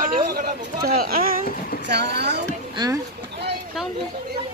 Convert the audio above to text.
早安。早。嗯。